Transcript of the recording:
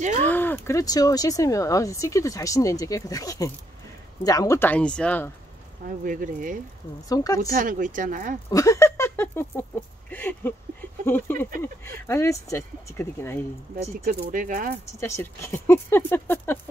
그렇죠. 씻으면 씻기도 잘 씻네 이제 깨끗하게. 이제 아무것도 아니죠. 아, 왜 그래? 손깍지. 못하는 거 있잖아. 아유 진짜 뒤끝이긴 아이. 나 뒤끝 오래가. 진짜 싫게.